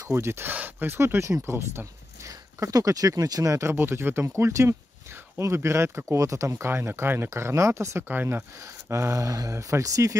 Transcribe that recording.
Происходит очень просто. Как только человек начинает работать в этом культе, он выбирает какого-то там Кайна, Кайна Коронатоса, Кайна Фальсифера.